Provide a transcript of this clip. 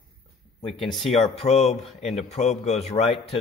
We can see our probe, and the probe goes right to